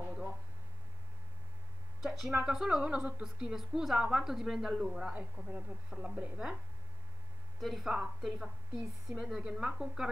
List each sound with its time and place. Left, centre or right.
0.0 s a sound: centre
2.0 s a woman's voice: centre
5.4 s a woman's voice: right
5.9 s a woman's voice: centre
7.6 s a woman's voice: centre